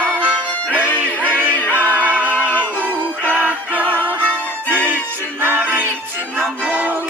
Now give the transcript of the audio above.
Гей, гей, ау, ха-ха, дівчина, дівчина молода.